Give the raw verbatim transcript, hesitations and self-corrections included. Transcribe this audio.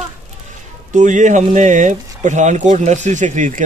तो ये हमने पठानकोट नर्सरी से खरीद के।